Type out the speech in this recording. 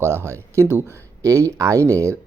করা হয়। কিন্তু এই আইনের